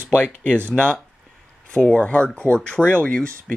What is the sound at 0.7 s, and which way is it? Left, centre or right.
Speech, left.